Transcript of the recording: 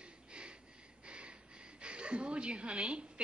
Told you, honey.